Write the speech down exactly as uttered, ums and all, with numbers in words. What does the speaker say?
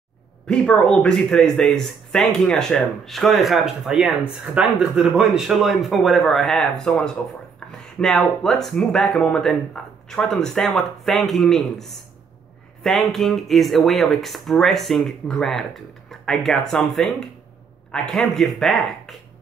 People are all busy today's days thanking Hashem. Shkoyach Eibishter פאר יענץ, כ'דאנק דיך דער רבונו של עולם for whatever I have, so on and so forth. Now, let's move back a moment and try to understand what thanking means. Thanking is a way of expressing gratitude. I got something, I can't give back.